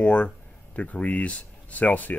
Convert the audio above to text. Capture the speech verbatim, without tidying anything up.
Degrees Celsius.